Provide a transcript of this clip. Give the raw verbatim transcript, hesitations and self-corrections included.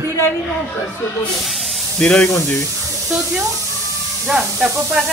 દિરાવીનું શું કરશું બોલો? દિરાવી કોણ જેવી? શું થયું? જા, તાર પપ્પા.